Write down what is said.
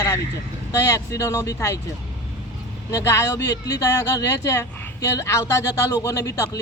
કરાવી છે. ત્યાં એક્સિડન્ટો બી થાય છે ને ગાયો બી એટલી ત્યાં આગળ રહે છે કે આવતા જતા લોકોને બી તકલીફ.